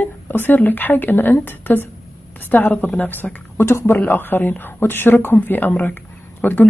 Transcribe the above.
يصير لك حق أن أنت تستعرض بنفسك وتخبر الآخرين وتشركهم في أمرك وتقول.